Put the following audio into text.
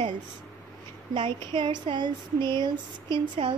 Cells like hair cells, nails, skin cells.